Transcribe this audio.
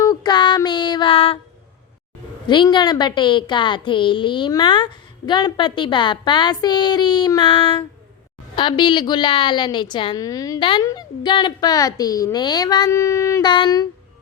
સૂકા મેવા. રીંગણ બટેકા થેલીમાં, ગણપતિ બાપા શેરીમાં. અબીલ ગુલાલ અને ચંદન, ગણપતિને વંદન.